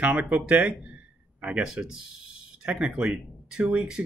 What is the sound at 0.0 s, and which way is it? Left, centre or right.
Speech, right.